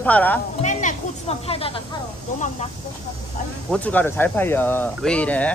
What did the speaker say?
팔아? 맨날 고추만 팔다가 살아. 너만 났어. 고춧가루 잘 팔려. 왜 이래?